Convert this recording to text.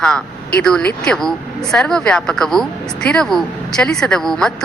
ಇದು ನಿತ್ಯವೂ, ಸರ್ವವ್ಯಾಪಕವೂ, ಸ್ಥಿರವೂ, ಚಲಿಸದವೂ ಮತ್ತು.